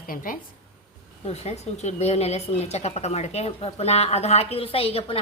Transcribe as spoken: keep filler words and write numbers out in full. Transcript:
Friends. ನೋಡಿ friends, ಒಂಚೂರು ಬೇವಿನೆಲೆ ಸುಮ್ಮನೆ ಚಕಪಕ ಮಾಡೋಕ್ಕೆ. ಪುನಃ ಅದು ಹಾಕಿದ್ರು ಸಹ ಈಗ ಪುನಃ.